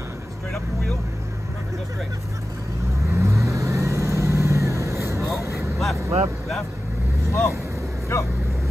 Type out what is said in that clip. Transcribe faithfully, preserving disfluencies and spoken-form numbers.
Straight up your wheel. Perfect, go straight. Slow. Left. Left. Left. Slow. Go.